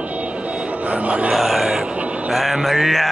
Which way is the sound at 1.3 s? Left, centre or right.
Centre.